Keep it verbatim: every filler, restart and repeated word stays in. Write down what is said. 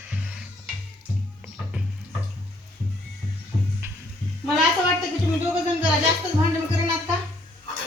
मला असं वाटतं की तुम्ही दोघं जण जरा जास्तच भांडण करणार का?